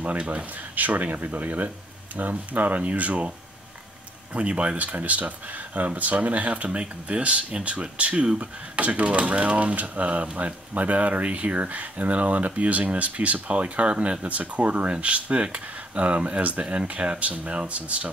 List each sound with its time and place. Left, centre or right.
0.2 s speech: right
0.7 s speech: right